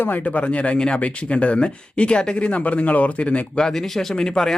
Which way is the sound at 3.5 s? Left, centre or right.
Centre.